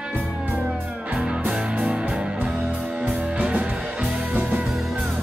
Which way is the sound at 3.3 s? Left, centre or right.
Right.